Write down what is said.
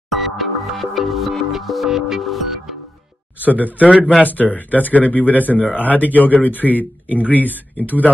So the third master that's going to be with us in the Arhatic Yoga Retreat in Greece in